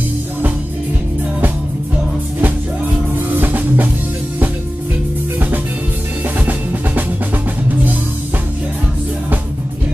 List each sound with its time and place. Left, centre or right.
3.2 s music: right